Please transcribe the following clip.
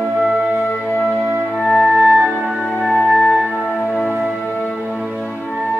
(no speech)